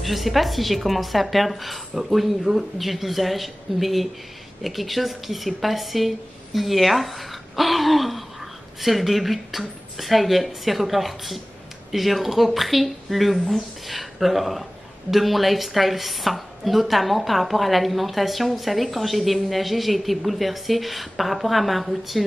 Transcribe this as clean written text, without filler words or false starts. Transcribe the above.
Je sais pas si j'ai commencé à perdre au niveau du visage, mais il y a quelque chose qui s'est passé hier. Oh, c'est le début de tout. Ça y est, c'est reparti. J'ai repris le goût de mon lifestyle sain, notamment par rapport à l'alimentation. Vous savez, quand j'ai déménagé, j'ai été bouleversée par rapport à ma routine.